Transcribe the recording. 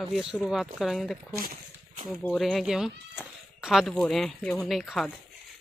अब ये शुरुआत करेंगे। देखो वो बो रहे हैं गेहूँ, खाद बो रहे हैं, गेहूँ नहीं खाद।